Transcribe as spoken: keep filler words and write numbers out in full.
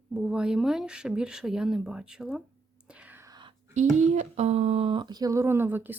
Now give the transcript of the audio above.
Буває менше, більше я не бачила. І а, гіалуронова кислота.